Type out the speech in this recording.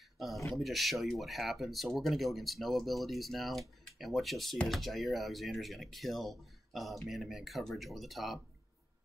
Let me just show you what happened. So we're going to go against no abilities now, and what you'll see is Jaire Alexander is going to kill man-to-man coverage over the top.